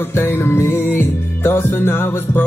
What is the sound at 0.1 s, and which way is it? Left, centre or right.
Music, left.